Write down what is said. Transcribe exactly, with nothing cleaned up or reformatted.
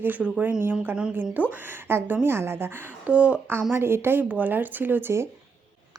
শুরু করে নিয়মকানুন কিন্তু একদমই আলাদা। তো আমার এটাই বলার ছিল যে।